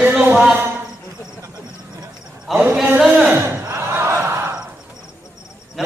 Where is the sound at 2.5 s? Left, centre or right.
Centre.